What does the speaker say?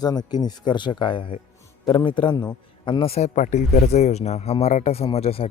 नक्की निष्कर्ष काय आहे? तर मित्रांनो, अण्णासाहेब पाटील कर्ज योजना हा मराठा समाजासाठी.